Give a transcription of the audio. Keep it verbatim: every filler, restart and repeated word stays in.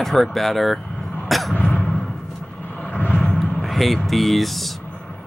I've heard better. I hate these.